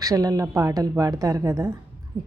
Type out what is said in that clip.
లక్షలలో పాటలు పాడతారు కదా.